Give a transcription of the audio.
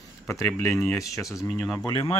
Потребление я сейчас изменю на более маленькое.